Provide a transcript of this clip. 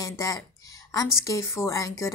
That I'm skillful and good.